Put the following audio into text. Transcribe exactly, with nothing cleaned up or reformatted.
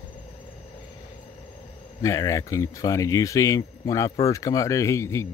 That raccoon's funny. Did you see him when I first come out there? He, he.